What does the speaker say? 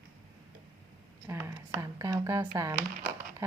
3993ถ้า